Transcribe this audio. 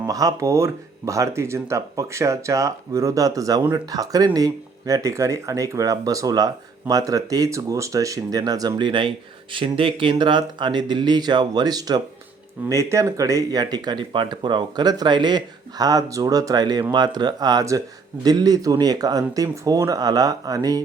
महापौर भारतीय जनता पक्षाच्या विरोधात जाऊन ठाकरेंनी या ठिकाणी अनेक वेळा बसवला. मात्र तेच गोष्ट शिंदेंना जमली नाही. शिंदे केंद्रात आणि दिल्लीच्या वरिष्ठ नेत्यांकडे या ठिकाणी पाठपुरावा करत राहिले, हात जोडत राहिले. मात्र आज दिल्लीतून एक अंतिम फोन आला आणि.